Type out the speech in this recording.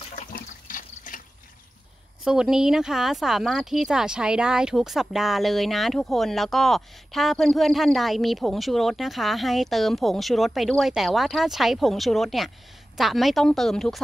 สูตรนี้นะคะสามารถที่จะใช้ได้ทุกสัปดาห์เลยนะทุกคนแล้วก็ถ้าเพื่อนๆท่านใดมีผงชูรสนะคะ ให้เติมผงชูรสไปด้วย แต่ว่าถ้าใช้ผงชูรสเนี่ยจะไม่ต้องเติมทุก